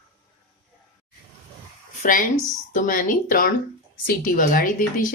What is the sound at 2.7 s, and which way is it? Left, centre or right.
A woman's voice, left.